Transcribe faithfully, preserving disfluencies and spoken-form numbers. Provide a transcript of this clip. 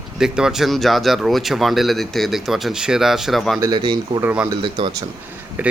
দেখতে পাচ্ছেন যা যা রয়েছে বান্ডেলের দিক থেকে দেখতে পাচ্ছেন সেরা সেরা বান্ডেল, এটা ইনকিউবেটর বান্ডেল দেখতে পাচ্ছেন। এটা।